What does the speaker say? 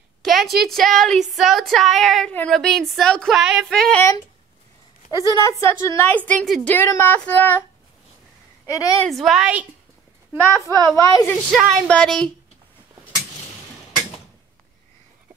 Can't you tell he's so tired and we're being so quiet for him? Isn't that such a nice thing to do to Mothra? It is, right? Mothra, rise and shine, buddy.